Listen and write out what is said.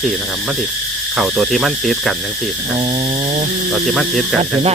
สี่นะครับ มันสิเข้าตัวที่มันติดกันจังสี่นะครับ อ๋อ ตัวที่มันติดกัน มันสิมา